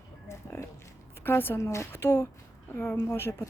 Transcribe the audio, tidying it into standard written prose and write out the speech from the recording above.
Вказано, хто може.